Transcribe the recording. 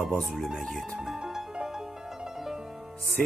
Zülmə getmə.